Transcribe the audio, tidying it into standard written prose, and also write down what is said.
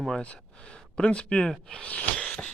Знімається. В принципі,